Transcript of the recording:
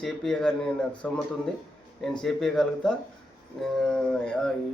చేపియగలని నాకు సొమ్మతుంది, నేను చేపియగలుగుతా.